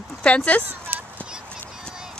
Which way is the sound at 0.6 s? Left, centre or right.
Right.